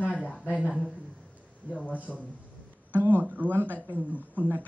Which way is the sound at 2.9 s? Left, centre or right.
Right.